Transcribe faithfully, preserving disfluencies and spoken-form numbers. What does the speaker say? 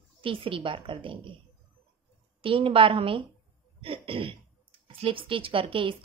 तीसरी बार कर देंगे। तीन बार हमें स्लिप स्टिच करके इस।